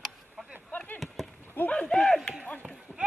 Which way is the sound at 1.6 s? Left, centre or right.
Left.